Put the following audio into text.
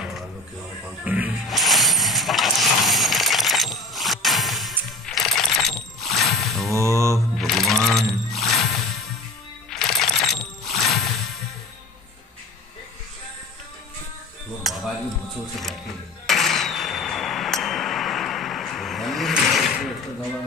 ও ভগবান। তোর বাবা আজকে বসে বসে দেখে। তোর বাবা।